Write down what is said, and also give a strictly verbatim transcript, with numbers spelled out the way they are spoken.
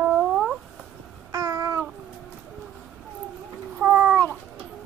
R four.